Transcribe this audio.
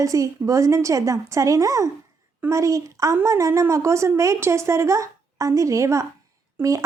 కలిసి భోజనం చేద్దాం, సరేనా? మరి అమ్మ నాన్న మా కోసం వెయిట్ చేస్తారుగా అంది రేవా. మీ.